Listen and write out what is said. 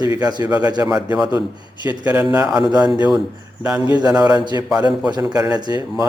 विकास विभागाच्या माध्यमातून शेतकऱ्यांना अनुदान देऊन डांगी जनावरांचे पालनपोषण करण्याचे.